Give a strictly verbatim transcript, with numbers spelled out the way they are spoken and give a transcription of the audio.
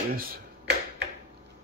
This.